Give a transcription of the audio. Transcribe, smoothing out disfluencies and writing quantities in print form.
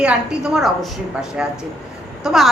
Aunty তোমার অবশ্যই পাশে আছে। তোমার।